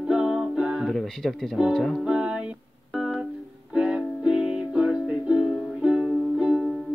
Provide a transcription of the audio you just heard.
노래가 시작되자마자.